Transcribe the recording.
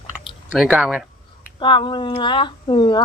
อันนี้กล้ามไง กล้ามเนื้อเนื้อ